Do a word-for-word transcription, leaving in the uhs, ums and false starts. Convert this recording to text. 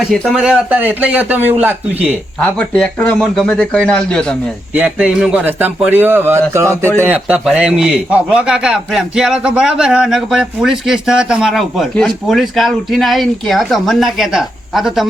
ખેતરમાં રહ્યા અત્યારે એટલે યાર તમે એવું લાગતું છે. હા, પણ ટ્રેક્ટર અમને ગમે તે કઈ ના દો તમે. ટ્રેક્ટર એમનું કોઈ રસ્તામાં પડ્યો હોય, વાત કરો તે તમે હપ્તા ભરાય એમ એ. હોભળો કાકા, પ્રેમથી આલો તો બરાબર હે, નકર પછી પોલીસ કેસ થાય તમારા ઉપર. કેસ. અને પોલીસ કાલ ઉઠીને આવીને કહે તો અમન ના કહેતા, આ તો તમે.